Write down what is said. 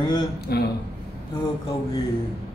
那个高级。